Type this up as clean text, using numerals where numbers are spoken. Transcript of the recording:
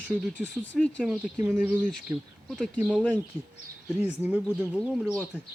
Що йдуть із суцвіттями, такими невеличкими, отакі маленькі, різні. Ми будемо виломлювати.